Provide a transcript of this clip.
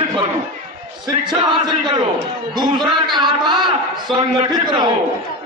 बनो, शिक्षा हासिल करो। दूसरा कहा था संगठित रहो।